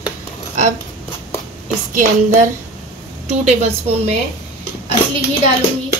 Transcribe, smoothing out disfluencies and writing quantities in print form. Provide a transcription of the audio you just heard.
अब इसके अंदर 2 टेबलस्पून में असली घी डालूंगी।